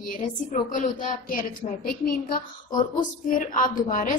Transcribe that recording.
ये रेसिप्रोकल होता है आपके अरिथमेटिक मीन का, और उस फिर आप दोबारा।